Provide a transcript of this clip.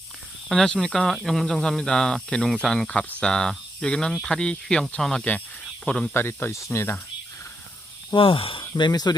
안녕하십니까, 용문정사입니다. 계룡산 갑사. 여기는 달이 휘영청하게 보름달이 떠 있습니다. 와, 매미소리.